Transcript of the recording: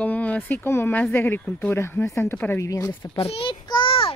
Así como más de agricultura, no es tanto para vivienda esta parte. ¡Chicos!